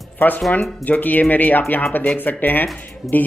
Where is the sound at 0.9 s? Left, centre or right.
Left.